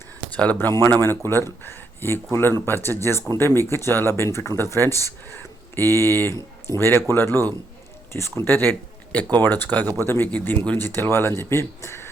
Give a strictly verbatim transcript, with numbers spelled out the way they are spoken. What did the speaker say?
చాలా బ్రహ్మాండమైన కూలర్. ఈ కూలర్ను పర్చేజ్ చేసుకుంటే మీకు చాలా బెనిఫిట్ ఉంటుంది ఫ్రెండ్స్. ఈ వేరే కూలర్లు తీసుకుంటే రేట్ ఎక్కువ పడవచ్చు. కాకపోతే మీకు దీని గురించి తెలవాలని చెప్పి.